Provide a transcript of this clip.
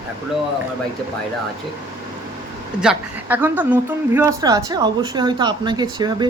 এখনও আমার বাড়িতে পায়রা আছে। যাক, এখন তো নতুন ভিউয়ার্সরা আছে, অবশ্যই হয়তো আপনাকে সেভাবে।